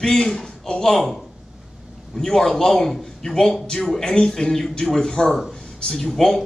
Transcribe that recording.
Be alone. When you are alone, you won't do anything you do with her, so you won't.